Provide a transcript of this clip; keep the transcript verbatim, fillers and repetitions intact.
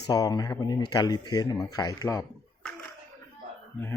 ซองนะครับวันนี้มีการ repaint ออกมาขายอีกรอบ นะฮะ